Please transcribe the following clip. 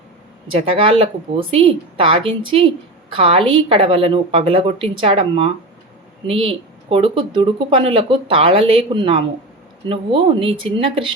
జతగాళ్లకు పోసి తాగించి ఖాళీ కడవలను పగులగొట్టించాడమ్మా. నీ కొడుకు దుడుకు పనులకు తాళలేకున్నాము. నువ్వు నీ చిన్న కృష్ణ.